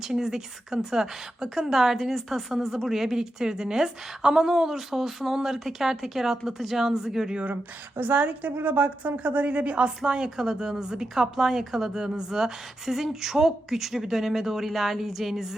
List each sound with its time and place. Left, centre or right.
0.0 s speech: centre
3.2 s speech: right
8.1 s a woman's voice: right
9.5 s a woman's voice: right
10.2 s speech: centre